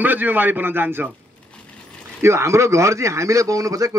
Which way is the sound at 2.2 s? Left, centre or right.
Right.